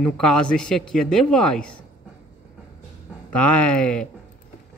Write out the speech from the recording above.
No caso, esse aqui é Device. Tá?